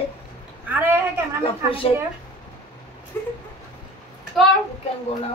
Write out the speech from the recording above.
अरे, कैमरामैन खाने के लिए। तो You can go now.